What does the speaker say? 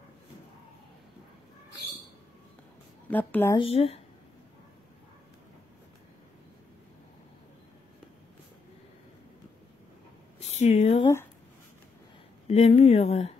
La plage. Sur le mur.